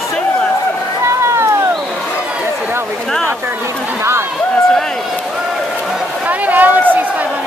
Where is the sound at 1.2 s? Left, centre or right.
Right.